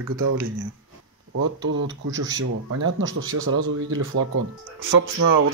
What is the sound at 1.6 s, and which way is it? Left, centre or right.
Speech, right.